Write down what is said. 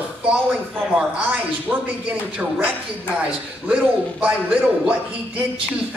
Falling from our eyes. We're beginning to recognize little by little what he did 2,000